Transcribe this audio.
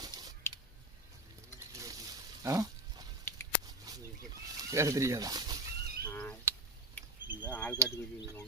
ஆ, பேர் தெரியாதா? இந்த ஆள்காட்டு.